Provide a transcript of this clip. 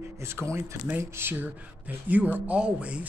is going to make sure that you are always